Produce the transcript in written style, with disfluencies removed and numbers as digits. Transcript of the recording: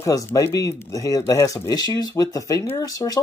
Because maybe they have some issues with the fingers or something.